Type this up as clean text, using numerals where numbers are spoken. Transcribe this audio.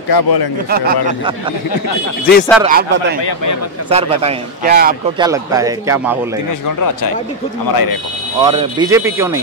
क्या बोलेंगे इसके बारे में? जी सर, आप बताएं, सर बताएं, क्या आपको क्या लगता है, क्या माहौल है? दिनेश गौंडर अच्छा है हमारा एरिया को। और बीजेपी क्यों नहीं?